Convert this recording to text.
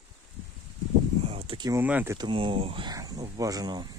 Такі моменти, тому, ну, бажано.